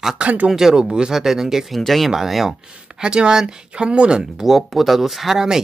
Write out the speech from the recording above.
악한 존재로 묘사되는 게 굉장히 많아요. 하지만 현무는 무엇보다도 사람의